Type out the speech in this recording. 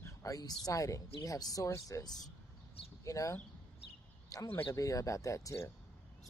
Are you citing? Do you have sources? You know? I'm going to make a video about that too.